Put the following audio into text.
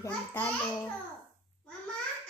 Talo.